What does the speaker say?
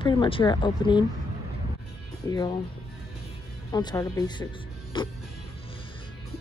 Pretty much here at opening. Y'all, I'm tired of basics.